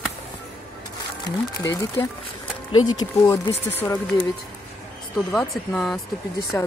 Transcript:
Ну, пледики. Пледики по 249. 120 на 150.